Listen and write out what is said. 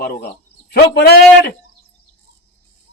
होगा। शोक परेड।